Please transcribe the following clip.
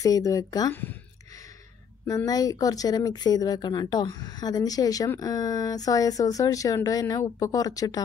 ചെയ്ത് വെക്കുക. നന്നായി കുറച്ച് നേരം മിക്സ് ചെയ്ത് വെക്കണം കേട്ടോ. അതിന് ശേഷം സോയാ സോസ് ഒഴിച്ചുകൊണ്ട് തന്നെ ഉപ്പ് കുറച്ചിട്ടാൽ.